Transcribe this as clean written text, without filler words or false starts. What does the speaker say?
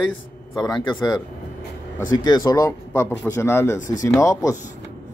Sabrán qué hacer. Así que solo para profesionales. Y si no, pues.